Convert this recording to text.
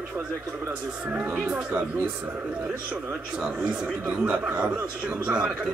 Fazer aqui no Brasil. Isso me dá dor de cabeça, rapaziada. Essa luz aqui dentro da cara é brabo, tá?